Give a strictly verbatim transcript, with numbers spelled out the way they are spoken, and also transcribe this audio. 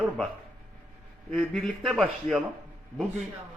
Bak. E, birlikte başlayalım. Bugün İnşallah.